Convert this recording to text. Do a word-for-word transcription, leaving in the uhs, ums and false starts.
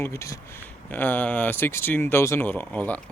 உங்களுக்கு sixteen thousand வரும், அவ்வளோதான்.